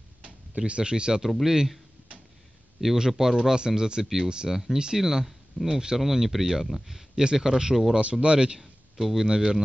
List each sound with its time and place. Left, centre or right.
0.6 s speech: right
2.8 s speech: centre
8.0 s speech: right
8.5 s a sound: centre
9.3 s speech: right